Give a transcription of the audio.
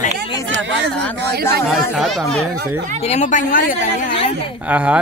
Ahí está también, sí. Tenemos bañuario también allá. Ajá.